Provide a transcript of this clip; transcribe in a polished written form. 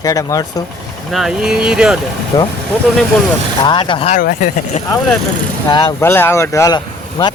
છેડે મળશું. ના, ઈ રહ્યો દે. તો? ખોટું નહીં બોલવાનું. હા, તો સારું. આવડે તને. હા, ભલે આવડતું. હાલો.